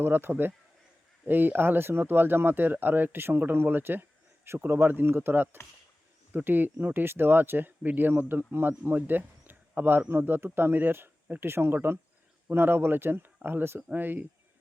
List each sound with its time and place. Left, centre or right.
0.0 s speech: right